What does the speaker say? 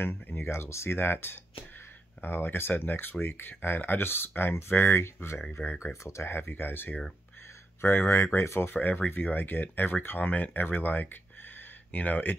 And you guys will see that, like I said, next week. And I'm very, very, very grateful to have you guys here. Very, very grateful for every view I get, every comment, every like. You know, it